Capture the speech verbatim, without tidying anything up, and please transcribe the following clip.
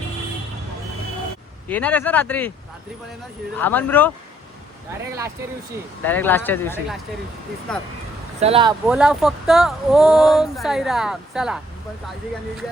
येणार आहेस ना रात्री? रात्री पण येणार शिर्डी. अमन bro? Direct लास्टच्या दिवशी. डायरेक्ट लास्टच्या दिवशी. लास्टच्या दिवशी. दिसणार. चला, बोला फक्त ओम साईराम. चला. पण काळजी घ्या, नीट घ्या.